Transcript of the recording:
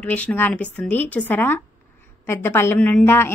మోటివేషన్గా అనిపిస్తుంది. చూసారా, పెద్ద పళ్ళెం నిండా.